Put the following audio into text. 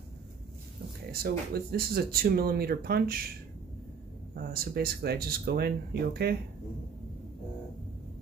Okay, so this is a 2 millimeter punch. So basically I just go in. You okay? Mm-hmm.